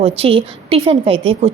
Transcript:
వచ్చి టిఫిన్కి అయితే.